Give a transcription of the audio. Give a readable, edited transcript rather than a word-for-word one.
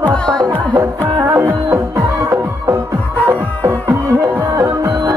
काहे पानी।